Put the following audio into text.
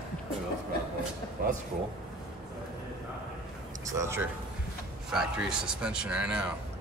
Well, that's cool. So that's your factory suspension right now.